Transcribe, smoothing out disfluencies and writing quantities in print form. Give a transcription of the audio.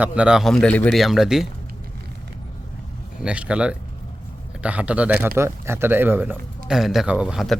আপনারা home delivery আমরা দিই। নেক্সট কালার, এটা হাতাটা দেখাতো, হাতাটা এভাবে নাও, হ্যাঁ দেখাবো বাবা, হাতাটা।